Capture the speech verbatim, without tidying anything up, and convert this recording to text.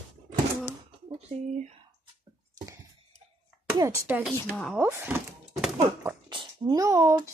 Ja, upsie. Jetzt steige ich mal auf. Oh Gott. Nope.